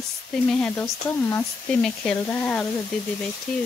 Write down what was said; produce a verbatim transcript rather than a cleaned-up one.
मस्ती में है दोस्तों, मस्ती में खेल रहा है। और उधर दीदी बैठी।